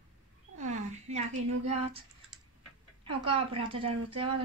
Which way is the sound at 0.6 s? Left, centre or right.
Centre.